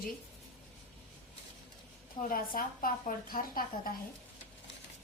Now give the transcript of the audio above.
थोडासा पापड खार टाकत आहे.